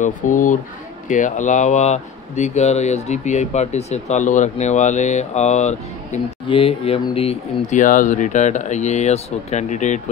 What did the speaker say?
गफूर के अलावा दीगर SDPI party से ताल्लुक़ रखने वाले और ये MD Imtiaz retired IAS candidate.